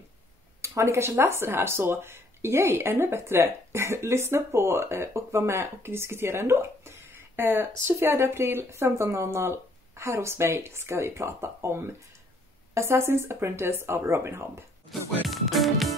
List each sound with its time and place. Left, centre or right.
0.6 s speech: right
14.9 s speech: centre